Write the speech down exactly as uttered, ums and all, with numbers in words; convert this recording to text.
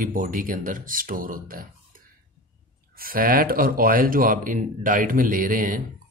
Body के अंदर store होता है। फैट और ऑयल जो आप इन डाइट में ले रहे हैं।